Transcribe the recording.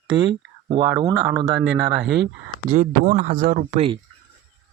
ते वाढवून अनुदान देणार आहे, जे 2000 रुपये.